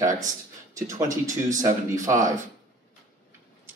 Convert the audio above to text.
Text to 2275.